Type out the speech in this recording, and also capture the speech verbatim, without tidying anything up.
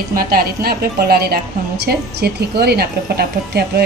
માટે આ રીતના આપણે પલાળી રાખવાનું છે, જેથી કરીને આપણે ફટાફટથી આપણે.